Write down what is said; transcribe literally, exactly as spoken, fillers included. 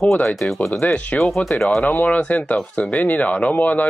放題ということで、主要ホテルアラモアナセンター普通便利なアラモアナ。